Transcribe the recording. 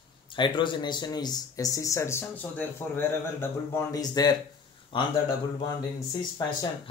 Hydrogenation is a cis addition, so therefore wherever double bond is there, on the double bond in cis fashion,